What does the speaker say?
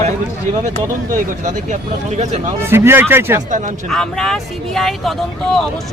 যেভাবে তদন্ত এগোচ্ছে তাতে কি আপনারা ঠিক আছে? সিবিআই চাইছেন? আমরা সিবিআই তদন্ত অবশ্যই।